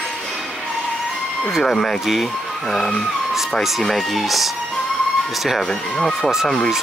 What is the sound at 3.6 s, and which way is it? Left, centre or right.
Speech, centre.